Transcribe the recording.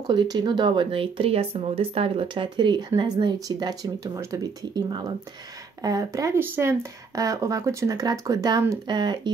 Količinu dovoljno je i 3, ja sam ovde stavila 4, ne znajući da će mi to možda biti i malo previše. Ovako ću na kratko da